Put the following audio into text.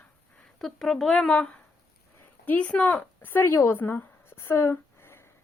Тут проблема дійсно серйозна. З